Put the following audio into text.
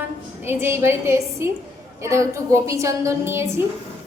এই যে এই বাড়িতে এসেছি, এটা একটু গোপীচন্দন নিয়েছি।